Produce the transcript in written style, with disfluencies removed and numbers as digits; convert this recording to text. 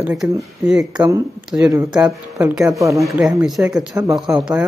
लेकिन ये कम तजुर्बेकार बल्कियात वालों के लिए हमेशा एक अच्छा मौका होता है।